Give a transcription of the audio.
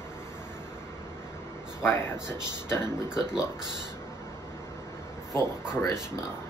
That's why I have such stunningly good looks. Full of charisma.